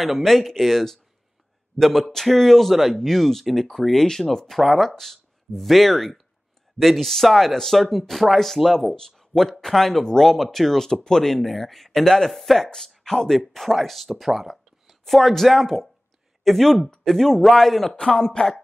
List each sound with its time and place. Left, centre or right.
0.0 s speech: centre
17.8 s speech: centre